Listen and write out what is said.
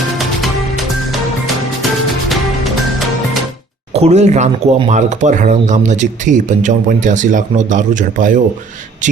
ખુડવેલ રાનકુવા માર્ગ પર હળંગ ગામ નજીકથી 55.83 લાખનો દારૂ ઝડપાયો.